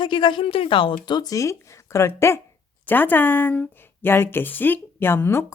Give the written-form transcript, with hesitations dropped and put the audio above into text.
세기가 힘들다 어쩌지? 그럴 때 짜잔! 10개씩 면.